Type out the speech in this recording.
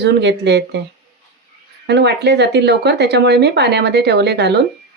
भिजून घेतले आहेत ते आणि वाटले जातील लवकर, त्याच्यामुळे मी पाण्यामध्ये ठेवले घालून.